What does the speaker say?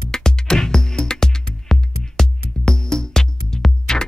(no speech)